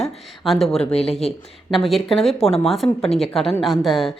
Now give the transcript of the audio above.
அந்த ஒரு வேலையே நம்ம ஏற்கனவே போன மாதம் இப்போ நீங்கள் கடன் அந்த